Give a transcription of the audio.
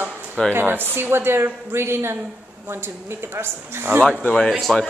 Kind Very nice. of see what they're reading and want to meet the person. I like the way it's by